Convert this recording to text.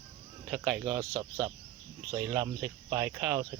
ถ้าไก่ก็สับๆ ใส่รำใส่ปลายข้าวใส่